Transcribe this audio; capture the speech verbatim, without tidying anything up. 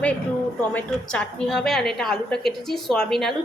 একটু টমেটোর চাটনি হবে। আর এটা আলুটা কেটেছি, সোয়াবিন আলু।